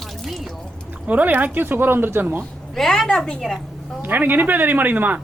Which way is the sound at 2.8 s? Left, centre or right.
Centre.